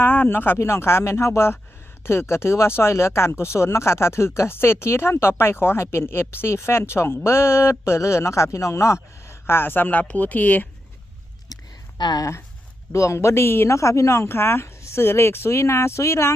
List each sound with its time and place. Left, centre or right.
0.0 s speech: left
11.5 s a sound: left
11.9 s speech: left
12.9 s speech: left